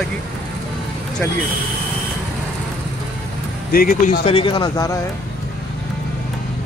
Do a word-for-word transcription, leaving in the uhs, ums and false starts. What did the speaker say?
की। चलिए देखिए कुछ इस तरीके का नज़ारा है।